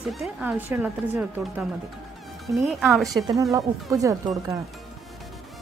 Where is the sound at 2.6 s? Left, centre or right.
Centre.